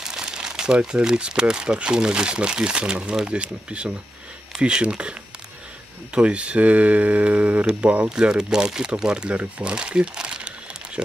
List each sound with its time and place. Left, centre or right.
0.0 s speech: centre
6.1 s speech: right
8.1 s speech: right